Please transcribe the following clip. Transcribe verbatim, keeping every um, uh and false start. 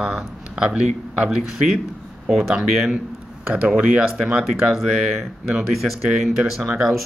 a Blick, a Blick Feed o también categorías temáticas de, de noticias que interesan a cada usuario.